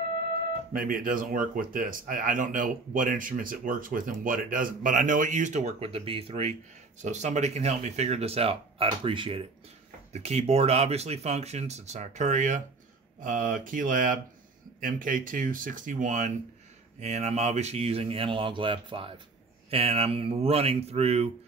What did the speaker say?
Maybe it doesn't work with this. I don't know what instruments it works with and what it doesn't, but I know it used to work with the B3. So if somebody can help me figure this out, I'd appreciate it. The keyboard obviously functions. It's Arturia, Keylab, MK261, and I'm obviously using Analog Lab 5. And I'm running through